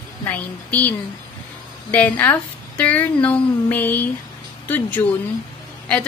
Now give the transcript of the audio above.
19. Then, after nung May to June, eto.